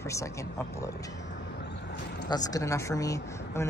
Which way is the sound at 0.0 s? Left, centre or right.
Centre.